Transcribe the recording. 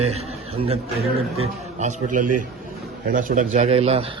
ಹಂಗಂತೆ ಹಿಂಗಂತೆ, ಹಾಸ್ಪಿಟ್ಲಲ್ಲಿ ಹೆಣ ಸುಡಕ್ಕೆ ಜಾಗ ಇಲ್ಲ.